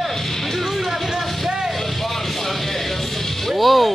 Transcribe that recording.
Whoa.